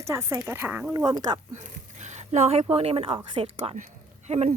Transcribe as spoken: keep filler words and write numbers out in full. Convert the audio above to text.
จัดใส่กระถางรวมกับ รอให้พวกนี้มันออกเสร็จก่อน ให้มัน